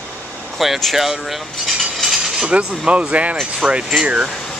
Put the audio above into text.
Clam chowder in them. So this is Moe's Annex right here.